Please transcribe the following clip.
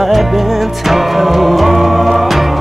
I've been told.